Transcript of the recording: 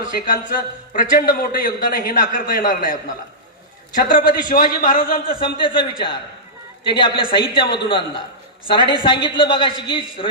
शेखांचं प्रचंड मोठं योगदान आहे, हे नाकारता येणार नाही आपणाला. छत्रपती शिवाजी महाराजांचा समतेचा विचार त्यांनी आपल्या साहित्यामधून आणला. सरांनी सांगितलं मगाशी की.